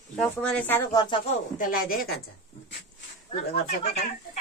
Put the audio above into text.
कुमारी सानो गर्छको त्यसलाई दिए कान्छ। गर्छको।